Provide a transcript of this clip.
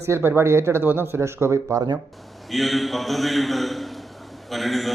പരിപാടി ഏറ്റെടുത്തുവെന്നും സുരേഷ് ഗോപി പറഞ്ഞു. ഈ ഒരു പദ്ധതിയുടെ പരിണിത.